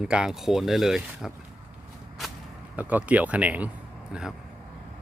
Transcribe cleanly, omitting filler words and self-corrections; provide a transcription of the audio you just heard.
กลางโคนได้เลยครับ แล้วก็เกี่ยวแขนงนะครับ